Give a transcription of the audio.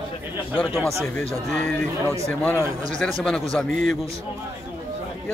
Adora tomar cerveja dele, final de semana, às vezes era semana com os amigos. E